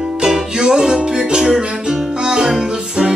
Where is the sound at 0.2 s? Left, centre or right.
Right.